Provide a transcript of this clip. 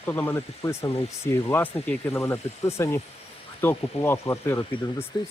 Хто на мене підписаний, всі власники, які на мене підписані, хто купував квартиру під інвестицію.